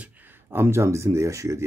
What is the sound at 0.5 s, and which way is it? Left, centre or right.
Speech, right.